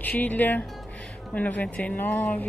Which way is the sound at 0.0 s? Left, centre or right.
Left.